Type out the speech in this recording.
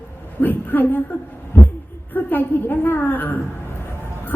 ไม่ตายแล้ว เข้าใจผิดแล้วล่ะ อ่า